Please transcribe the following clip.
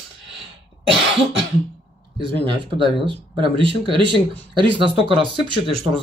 Извиняюсь, подавилась. Прям рисинка. Рис настолько рассыпчатый, что